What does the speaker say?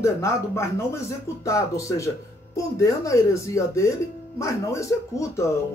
Condenado, mas não executado, ou seja, condena a heresia dele, mas não executa.